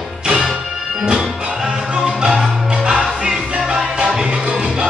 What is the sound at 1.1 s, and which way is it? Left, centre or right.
Music, centre.